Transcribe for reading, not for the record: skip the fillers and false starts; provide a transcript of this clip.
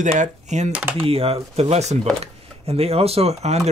That in the lesson book. And they also, on their